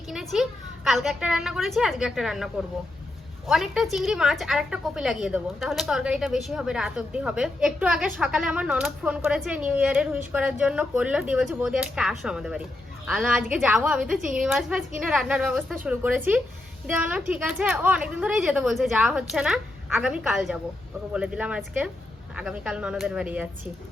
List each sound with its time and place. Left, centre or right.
0.9 s a woman's voice: centre